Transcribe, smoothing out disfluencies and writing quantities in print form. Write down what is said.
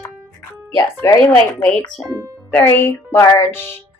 Yes, very lightweight and very large.